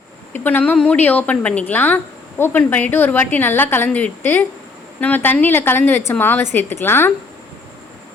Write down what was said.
இப்போ நம்ம மூடியை ஓப்பன் பண்ணிக்கலாம். ஓப்பன் பண்ணிவிட்டு ஒரு வாட்டி நல்லா கலந்து விட்டு நம்ம தண்ணியில் கலந்து வச்ச மாவை சேர்த்துக்கலாம்.